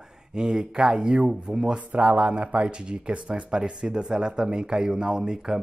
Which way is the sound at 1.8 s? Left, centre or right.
Right.